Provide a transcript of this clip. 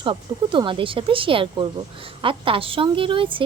সবটুকু তোমাদের সাথে শেয়ার করব। আর তার সঙ্গে রয়েছে।